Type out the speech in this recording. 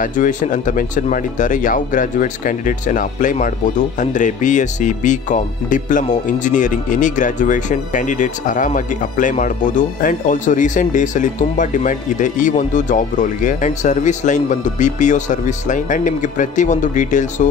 Graduation ಅಂತ mention ಮಾಡಿದ್ದಾರೆ. ಯಾವ ಗ್ರಾಜುಯೇಟ್ಸ್ ಕ್ಯಾಂಡಿಡೇಟ್ಸ್ ಅನ್ನ ಅಪ್ಲೈ ಮಾಡಬಹುದು ಅಂದ್ರೆ BSc, BCom, diploma, engineering, any graduation candidates ಆರಾಮಾಗಿ ಅಪ್ಲೈ ಮಾಡಬಹುದು. And also recent days ಅಲ್ಲಿ ತುಂಬಾ ಡಿಮ್ಯಾಂಡ್ ಇದೆ ಈ ಒಂದು ಜಾಬ್ ರೋಲ್ಗೆ. And service line ಬಂದು BPO service line. And ನಿಮಗೆ ಪ್ರತಿ ಒಂದು ಡೀಟೇಲ್ಸ್.